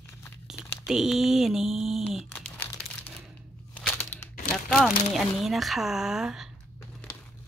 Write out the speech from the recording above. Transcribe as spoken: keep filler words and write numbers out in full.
คิตตี้นี่ แล้วก็มีอันนี้นะคะ